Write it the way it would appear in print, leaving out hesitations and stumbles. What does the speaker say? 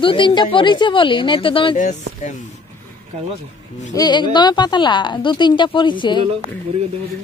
দু তিনটা পড়িছে বলি, নাই তো দমে একদমই পাতলা, দু তিনটা পড়িছে।